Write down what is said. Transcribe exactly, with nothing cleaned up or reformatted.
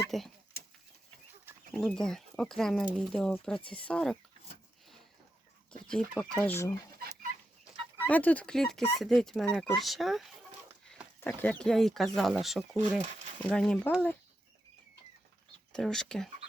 Буде окреме відео про цесарок, тоді покажу. А тут в клітці сидить в мене курча. Так як я і казала, що кури ганібали. Трошки.